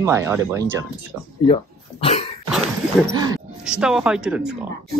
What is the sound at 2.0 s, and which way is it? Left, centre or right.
Cough, left.